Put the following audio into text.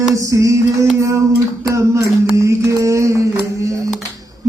ಸೀರೆಯ ಉಟ್ಟ ಮಲ್ಲಿಗೆ.